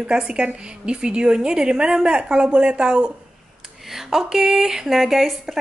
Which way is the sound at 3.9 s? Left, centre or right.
Centre.